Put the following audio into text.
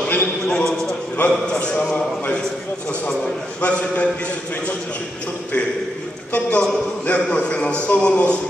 Було та сама, майже та сама, 25 234. Тобто не профінансовано.